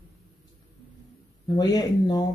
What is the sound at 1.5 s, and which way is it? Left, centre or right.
Speech, centre.